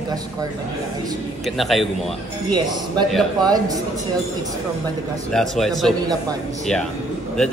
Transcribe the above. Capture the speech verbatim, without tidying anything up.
Madagascar vanilla ice cream. Na kayo gumawa. Yeah. Yes, but the pods itself, it's from Madagascar. The That's why it's so vanilla pods. Yeah. That,